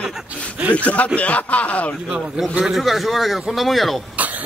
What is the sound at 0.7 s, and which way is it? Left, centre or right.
Speech, left.